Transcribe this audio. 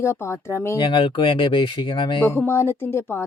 പാത്രമേ, ഞങ്ങൾക്ക് വേണ്ടി അപേക്ഷിക്കണമേ. ബഹുമാനത്തിന്റെ.